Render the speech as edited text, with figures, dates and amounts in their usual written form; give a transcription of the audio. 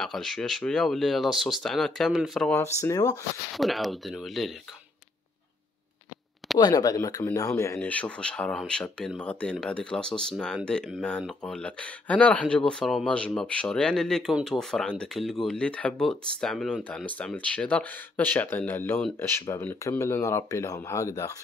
عقل شوية شوية، ولي la sauce تاعنا كامل نفرغوها في السنيوه ونعاود نولي لكم. وهنا بعد ما كملناهم يعني شوفوا شحال راهم شابين مغطيين بهذيك la sauce، ما عندي ما نقول لك. هنا راح نجيبو فروماج مبشور، يعني اللي يكون متوفر عندك ال goût اللي تحبوا تستعملوا. نتاع نستعمل الشيدر باش يعطينا اللون الشباب. نكمل نرابي لهم هكذا.